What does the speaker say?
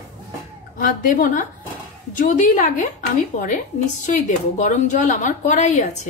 আর দেব না, যদি লাগে আমি পরে নিশ্চয়ই দেব, গরম জল আমার করাই আছে।